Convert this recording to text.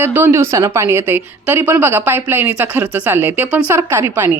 2 दिवसानं पाणी येतंय, तरी पण बघा पाईपलाईनीचा खर्च चाललाय, ते पण सरकारी पाणी.